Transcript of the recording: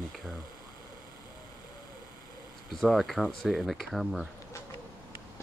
Cow. It's bizarre, I can't see it in the camera.